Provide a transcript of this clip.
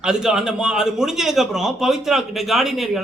அதுக்கு அது முடிஞ்சதுக்கு அப்புறம் பவித்ரா கிட்ட கார்டன் ஏரியால.